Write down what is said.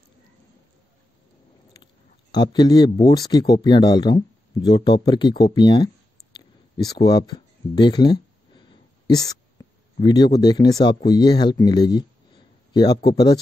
आपके लिए बोर्ड्स की कॉपियां डाल रहा हूं, जो टॉपर की कॉपियां हैं, इसको आप देख लें। इस वीडियो को देखने से आपको ये हेल्प मिलेगी कि आपको पता।